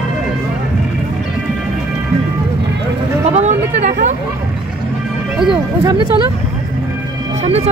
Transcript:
বাবা মন্দিরটা দেখাও, ওই যে ওই সামনে চলো, সামনে চলো।